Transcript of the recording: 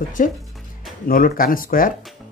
হচ্ছে no load current square.